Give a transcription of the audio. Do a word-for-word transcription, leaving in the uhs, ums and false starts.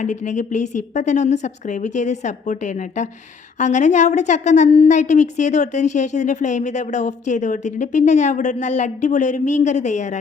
കണ്ടിട്ടുണ്ടെങ്കിൽ പ്ലീസ് ഇപ്പം തന്നെ ഒന്ന് സബ്സ്ക്രൈബ് ചെയ്ത് സപ്പോർട്ട് ചെയ്യണം കേട്ടോ. അങ്ങനെ ഞാൻ ഇവിടെ ചക്ക നന്നായിട്ട് മിക്സ് ചെയ്ത് കൊടുത്തതിന് ശേഷം ഇതിന്റെ ഫ്ലെയിം ഇത് ഇവിടെ ഓഫ് ചെയ്ത് കൊടുത്തിട്ടുണ്ട്. പിന്നെ ഞാൻ ഇവിടെ ഒരു നല്ല അടിപൊളി ഒരു മീൻകറി തയ്യാറാക്കി.